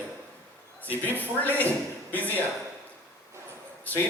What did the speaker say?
Sibi fully ബിസിയാണ്. ശ്രീ.